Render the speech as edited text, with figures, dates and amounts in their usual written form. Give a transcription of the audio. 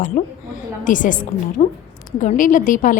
వాళ్ళు తీసేసుకున్నారు. గొండి ఇలా దీపాలు.